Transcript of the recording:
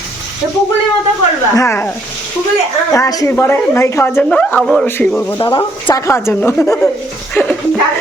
পুকুলির মতো করবা। হ্যাঁ। পুকুলি। হ্যাঁ, শুয়ে পড়ে ম্যাগি খাওয়ার জন্য, আবার শুয়ে পড়বো, দাঁড়াও, চা খাওয়ার জন্য।